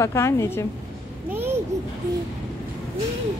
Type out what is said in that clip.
Bak anneciğim. Nereye gitti? Nereye?